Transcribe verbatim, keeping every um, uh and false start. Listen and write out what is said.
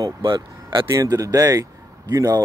But at the end of the day, you know,